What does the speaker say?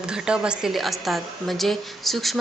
घटक बसलेले असतात, म्हणजे सूक्ष्म.